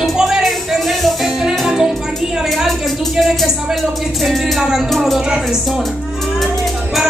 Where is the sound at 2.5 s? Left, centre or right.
Centre.